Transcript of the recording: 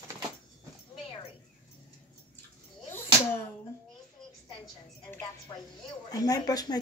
Mary, you have So amazing extensions, and that's why you were I might brush my